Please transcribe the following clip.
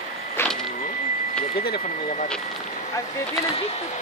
No. ¿Y a qué teléfono me llamaron? Al que tiene el Víctor.